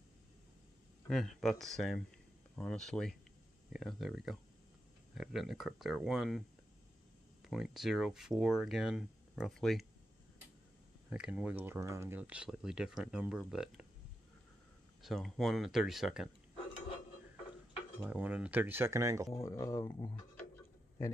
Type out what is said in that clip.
About the same, honestly. Yeah, there we go. I had it in the crook there. 1.04 again, roughly. I can wiggle it around and get a slightly different number, but so 1 and a 32nd. By 1 and a 32nd angle. An